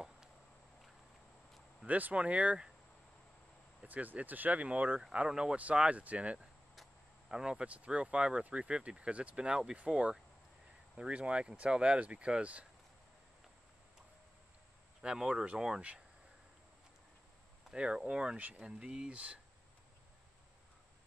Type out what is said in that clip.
This one here, it's a Chevy motor. I don't know what size it's in it. I don't know if it's a 305 or a 350 because it's been out before. The reason why I can tell that is because that motor is orange. They are orange, and these